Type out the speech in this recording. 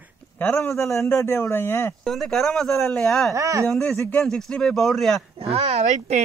கரம் மசாலா ரெண்டு வாட்டியா போடுவாங்க. இது வந்து கரம் மசாலா இல்லையா, இது வந்து சிக்கன் 65 பவுடரியா. ரைட்டு.